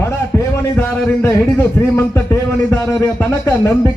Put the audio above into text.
ಬಡ ಠೇವಣಿದಾರರಿಂದ ಹಿಡಿದು ಶ್ರೀಮಂತ ಠೇವಣಿದಾರರ ತನಕ ನಂಬಿಕೆ.